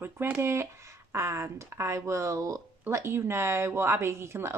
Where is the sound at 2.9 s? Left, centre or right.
Right.